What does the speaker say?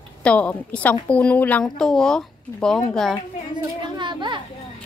Ito, isang puno lang to, oh. Bongga. Sobrang haba.